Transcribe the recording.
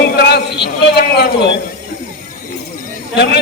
त्रास इतलो जावंक लागलो. त्यामुळे.